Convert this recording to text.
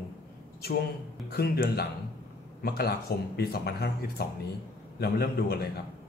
ช่วงครึ่งเดือนหลัง มกราคมปี 2562 นี้ เรามาเริ่มดูกันเลยครับ